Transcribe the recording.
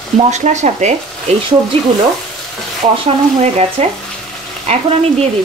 মশলার সাথে এই সবজিগুলো কষানো হয়ে গেছে। এখন আমি দিয়ে দিচ্ছি।